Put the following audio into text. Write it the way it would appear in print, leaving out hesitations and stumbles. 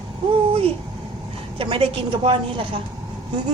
อุ้ย จะไม่ได้กินกับพ่อนี้แหละค่ะ